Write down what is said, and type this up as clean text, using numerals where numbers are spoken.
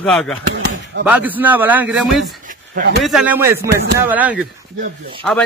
Kaga. Bagisi nabalangire mwitse. Mwitsa ne mwesi, mwesi nabalangire.